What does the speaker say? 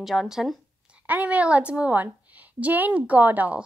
Johnson. Anyway, let's move on. Jane Goodall.